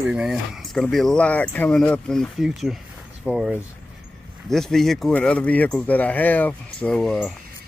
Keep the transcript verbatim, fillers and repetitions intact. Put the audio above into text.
Man, it's gonna be a lot coming up in the future as far as this vehicle and other vehicles that I have. So uh,